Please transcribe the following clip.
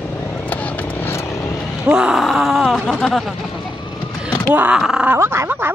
Wow. Wow, bắt lại, bắt lại.